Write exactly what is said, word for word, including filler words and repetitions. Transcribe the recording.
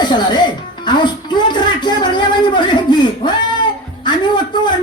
कशाला रे? अहो, तोच राखेल भरल्यावानी भरले की. होय, आम्ही होतो.